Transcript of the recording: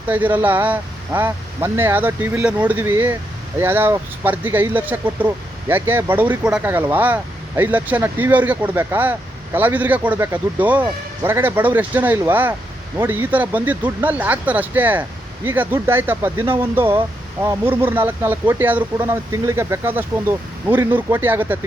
ಇದ್ದೀರಲ್ಲ. ಮೊನ್ನೆ ಯಾವುದೋ ಟಿವಿಲೇ ನೋಡಿದ್ವಿ, ಯಾವುದೋ ಸ್ಪರ್ಧೆಗೆ 5 ಲಕ್ಷ ಕೊಟ್ಟರು. ಯಾಕೆ ಬಡವ್ರಿಗೆ ಕೊಡೋಕ್ಕಾಗಲ್ವಾ? 5 ಲಕ್ಷನ ಟಿವಿ ಅವ್ರಿಗೆ ಕೊಡಬೇಕಾ, ಕಲಾವಿದರಿಗೆ ಕೊಡಬೇಕಾ ದುಡ್ಡು? ಹೊರಗಡೆ ಬಡವ್ರು ಎಷ್ಟು ಜನ ಇಲ್ವಾ? ನೋಡಿ, ಈ ಥರ ಬಂದು ದುಡ್ಡನಲ್ಲಿ ಹಾಕ್ತಾರೆ ಅಷ್ಟೇ. ಈಗ ದುಡ್ಡು ಆಯ್ತಪ್ಪ, ದಿನ ಒಂದು 3-3 4-4 ಕೋಟಿ ಆದರೂ ಕೂಡ ನಾವು ತಿಂಗಳಿಗೆ ಬೇಕಾದಷ್ಟು ಒಂದು 100-200 ಕೋಟಿ ಆಗುತ್ತೆ.